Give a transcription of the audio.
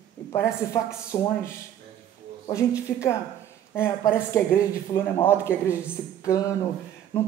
E parece facções. A gente fica, parece que a igreja de fulano é maior do que a igreja de ciclano. Não.